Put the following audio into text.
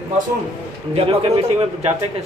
मासूम। डीडीओ के मीटिंग में जाते।